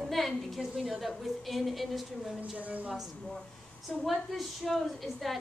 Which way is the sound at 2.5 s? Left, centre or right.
Right.